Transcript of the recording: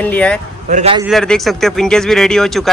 लिया है। और गाइस इधर देख सकते हो पिंकेश भी रेडी हो चुका।